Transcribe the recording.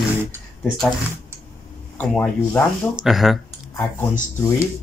Te está como ayudando a construir.